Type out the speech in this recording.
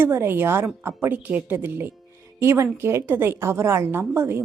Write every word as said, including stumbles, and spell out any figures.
இதுவரை யாரும் அப்படி கேட்டதில்லை. இவன் கேட்டதை அவரால் நம்பவே.